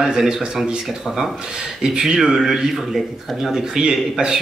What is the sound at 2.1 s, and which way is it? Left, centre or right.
Speech, centre.